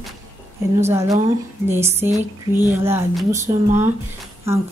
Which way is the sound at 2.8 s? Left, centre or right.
Centre.